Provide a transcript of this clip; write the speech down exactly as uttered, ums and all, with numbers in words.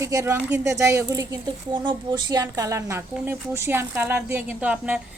রং কিনতে যাই, এগুলি কিন্তু কোনো প্রুশিয়ান কালার না। কোনো প্রুশিয়ান কালার দিয়ে কিন্তু আপনার।